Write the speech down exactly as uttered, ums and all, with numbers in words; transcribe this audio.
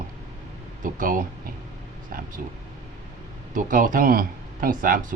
ตัวเก่านี่สามสูตร ตัวเก่าทั้งทั้งสามสูตร